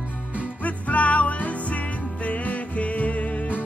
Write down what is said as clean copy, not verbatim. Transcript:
with flowers in their hair.